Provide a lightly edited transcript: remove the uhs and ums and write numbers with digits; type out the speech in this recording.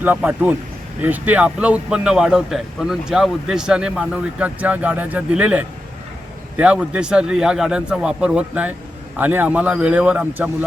ला पाठवून ST आपलं उत्पन्न वाढवत आहे, म्हणून ज्या उद्देशाने मानव विकासच्या गाड्या ज्या दिलेल्या आहेत त्या उद्देशाने ह्या गाड्यांचा वापर होत नाही आणि आम्हाला वेळेवर आमच्या मुला.